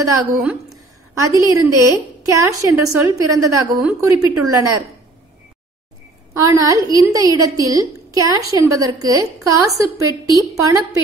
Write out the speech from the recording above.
அதிலிருந்தே கேஷ் என்ற சொல் பிறந்ததாகவும் குறிப்பிட்டுள்ளனர். ஆனால் இந்த இடத்தில் கேஷ் என்பதற்கு காசு பெட்டி, பணப்பெட்டி.